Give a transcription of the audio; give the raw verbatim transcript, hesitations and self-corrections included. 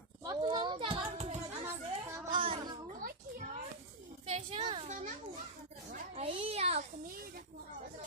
Bota o nome dela. Feijão. Aí, ó, comida.